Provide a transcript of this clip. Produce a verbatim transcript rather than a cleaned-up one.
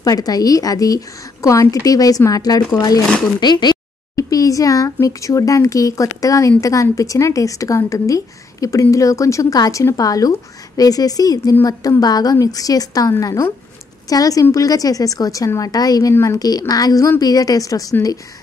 పడతాయి. అది quantity wise మాట్లాడుకోవాలి అనుకుంటే. ఈ పిజ్జా మీకు చూడడానికి కొత్తగా వింతగా అనిపించిన టేస్ట్గా ఉంటుంది. ఇప్పుడు ఇందులో కొంచెం కాచిన పాలు వేసేసి దీన్ని మొత్తం బాగా మిక్స్ చేస్తూ ఉన్నాను. చాలా సింపుల్గా చేసేసుకోవచ్చు అనమాట. ఈవెన్ మనకి maximum pizza taste వస్తుంది.